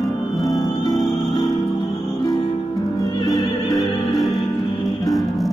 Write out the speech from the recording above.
(no speech)